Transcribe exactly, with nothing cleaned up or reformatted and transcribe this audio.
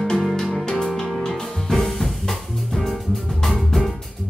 (no speech)